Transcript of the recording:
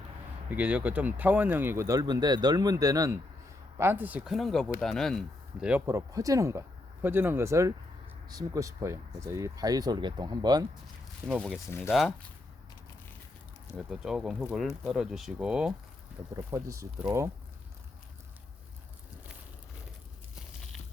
이게 여기 좀 타원형이고 넓은데, 넓은 데는 반드시 크는 것보다는 이제 옆으로 퍼지는 것을 심고 싶어요. 그래서 이 바위솔 계통 한번 심어 보겠습니다. 이것도 조금 흙을 떨어 주시고 옆으로 퍼질 수 있도록.